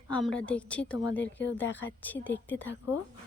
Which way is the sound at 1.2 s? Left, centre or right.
Left.